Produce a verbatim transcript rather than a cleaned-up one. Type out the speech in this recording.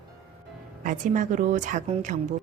마지막으로 자궁경부.